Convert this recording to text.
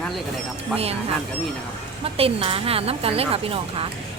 งานเลยก็ได้ครับบัตร แม่นค่ะ หน้างานก็มีนะครับ มาเต้นหนาหานน้ำกันเลยค่ะพี่น้องค่ะ